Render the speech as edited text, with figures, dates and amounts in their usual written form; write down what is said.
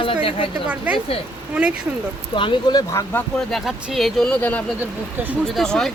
তৈরি করতে পারবেন, অনেক সুন্দর। তো আমি বলে ভাগ ভাগ করে দেখাচ্ছি এই জন্য যেন আপনাদের বুঝতে সুবিধা হয়।